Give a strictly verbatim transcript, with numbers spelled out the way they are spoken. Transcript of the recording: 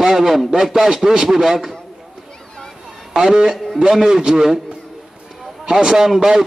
Pardon, Bektaş Dişbudak, Ali Demirci, Hasan Bay.